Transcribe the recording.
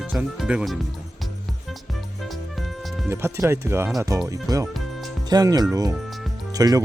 6,900원입니다. 네, 파티라이트가 하나 더 있고요. 태양열로 전력.